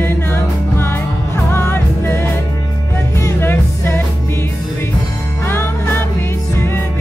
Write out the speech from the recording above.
Up my heart, let the healer set me free. I'm happy to.